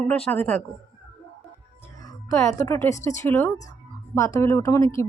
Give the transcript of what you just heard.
তোমরা সাথে থাকো। তো এতটা টেস্টি ছিল বাতাবি লেবুটা, মানে কি।